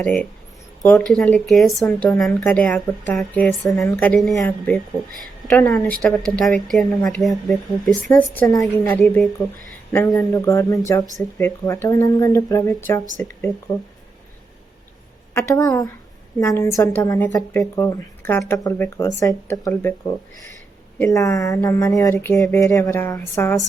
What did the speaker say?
ಕೋರ್ಟಿನಲ್ಲಿ ಕೇಸುಂಟು, ನನ್ನ ಕಡೆ ಆಗುತ್ತಾ? ಕೇಸ್ ನನ್ನ ಕಡೆಯೇ ಆಗಬೇಕು, ಅಥವಾ ನಾನು ಇಷ್ಟಪಟ್ಟಂಥ ವ್ಯಕ್ತಿಯನ್ನು ಮದುವೆ ಆಗಬೇಕು, ಬಿಸ್ನೆಸ್ ಚೆನ್ನಾಗಿ ನಡಿಬೇಕು, ನನಗೊಂದು ಗೌರ್ಮೆಂಟ್ ಜಾಬ್ ಸಿಗಬೇಕು, ಅಥವಾ ನನಗೊಂದು ಪ್ರೈವೇಟ್ ಜಾಬ್ ಸಿಗಬೇಕು, ಅಥವಾ ನಾನೊಂದು ಸ್ವಂತ ಮನೆ ಕಟ್ಟಬೇಕು, ಕಾರ್ ತಗೊಳ್ಬೇಕು, ಸೈಟ್ ತಗೊಳ್ಬೇಕು, ಇಲ್ಲ ನಮ್ಮ ಮನೆಯವರಿಗೆ ಬೇರೆಯವರ ಸಹವಾಸ.